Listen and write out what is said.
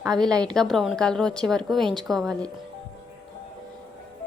అవి లైట్గా brown colour వచ్చే వరకు వేయించుకోవాలి.